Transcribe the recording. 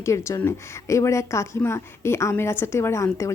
এর জন্যে। এবারে এক কাকিমা এই আমের আচারটা এবারে আনতে।